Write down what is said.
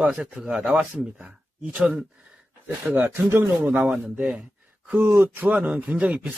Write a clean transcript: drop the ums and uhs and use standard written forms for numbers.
세트가 나왔습니다. 2000 세트가 증정용으로 나왔는데 그 주화는 굉장히 비쌉니다.